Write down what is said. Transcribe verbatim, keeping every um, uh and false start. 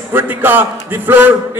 Kritika, the floor.